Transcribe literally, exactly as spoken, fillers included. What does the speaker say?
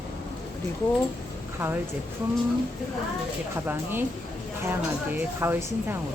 그리고 가을 제품 이렇게 가방이 다양하게 가을 신상으로.